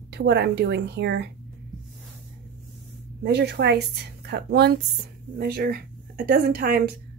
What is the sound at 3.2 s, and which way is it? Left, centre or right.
A woman's voice, right.